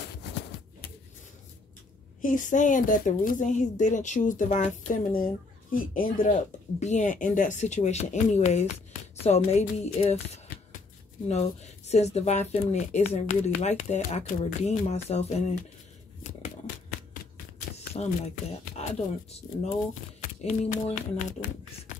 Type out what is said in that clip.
He's saying that the reason he didn't choose Divine Feminine, he ended up being in that situation anyways. So maybe if, you know, since Divine Feminine isn't really like that, I could redeem myself and, you know, something like that. I don't know anymore, and I don't.